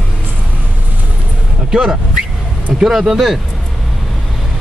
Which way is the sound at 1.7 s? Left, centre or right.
Centre.